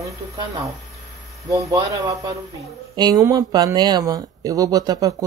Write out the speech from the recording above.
Muito o canal. Vambora lá para o vídeo. Em uma panela, eu vou botar para